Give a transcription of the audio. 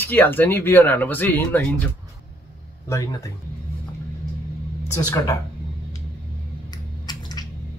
निस्किहाल्छ नि बियर हानेपछि। हिँड्न हिँड्छु, ल हिँड्न त हिँड। चेसकटा।